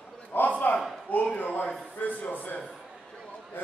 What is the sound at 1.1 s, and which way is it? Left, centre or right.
Speech, left.